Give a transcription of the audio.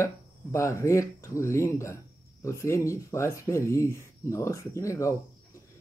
Barreto, linda, você me faz feliz. Nossa, que legal.